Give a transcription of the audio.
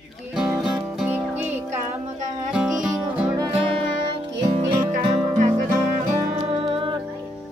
के कामका हात्ती घोडा, के कामका गधा।